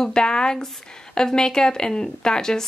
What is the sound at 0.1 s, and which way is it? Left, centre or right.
Speech, left.